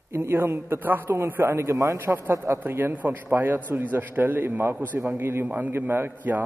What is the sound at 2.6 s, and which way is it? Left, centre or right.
A man's voice, right.